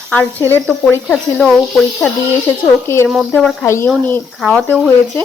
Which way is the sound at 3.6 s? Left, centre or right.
Left.